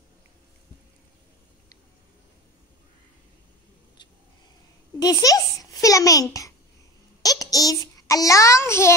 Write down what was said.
This is filament. It is a long hair.